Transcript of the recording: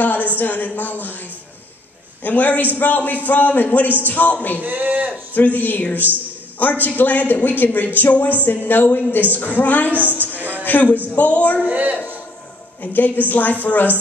God has done in my life and where He's brought me from and what He's taught me through the years. Aren't you glad that we can rejoice in knowing this Christ who was born and gave His life for us?